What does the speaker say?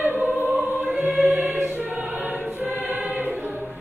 无一生罪。